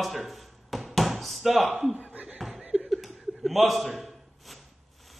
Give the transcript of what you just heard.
Mustard. Stop. Mustard.